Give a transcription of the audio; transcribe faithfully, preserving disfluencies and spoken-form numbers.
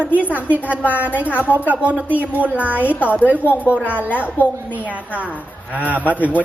วันที่ สามสิบ ธันวานะคะพบกับวงดนตรีมูนไลท์ต่อด้วยวงโบราณและวงเนียค่ะ อ่ามาถึงวัน